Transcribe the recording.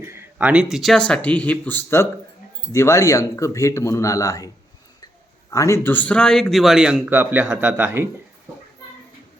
आणि तिच्यासाठी हे पुस्तक दिवाळी अंक भेट म्हणून आला आहे. आणि दुसरा एक दिवाळी अंक आपल्या हातात आहे.